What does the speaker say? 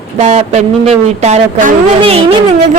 പെണ്ണിന്റെ വീട്ടുകാരൊക്കെ. അങ്ങനെ ഇനി നിങ്ങൾക്ക്.